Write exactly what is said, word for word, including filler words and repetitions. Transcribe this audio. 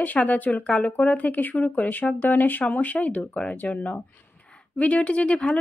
সাদা চুল কালো করা থেকে শুরু করে সব ধরনের সমস্যাই দূর করার জন্য। ভিডিওটি যদি ভালো